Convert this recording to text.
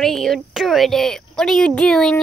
What are you doing? What are you doing?